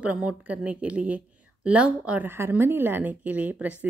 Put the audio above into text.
Promote करने के लिए, लव और हार्मनी लाने के लिए प्रसिद्ध।